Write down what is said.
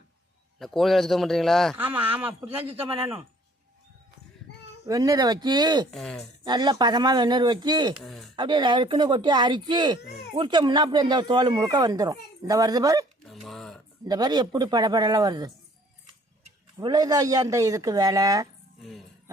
இந்த கோழிகளை சுத்தம் பண்ணுறீங்களா? ஆமாம் ஆமாம், இப்படி தான் சுத்தம் பண்ணணும். வெந்நீரை வச்சு நல்லா பதமாக வெந்நீர் வச்சு அப்படியே நறுக்குன்னு கொட்டி அரிச்சு உரிச்சோம்னா அப்படியே இந்த தோல் முழுக்க வந்துடும். இந்த வருது பாரு. ஆமாம். இந்த மாதிரி எப்படி படபடலாம் வருது. இவ்வளோ இதான் ஐயா இந்த இதுக்கு வேலை. ம்.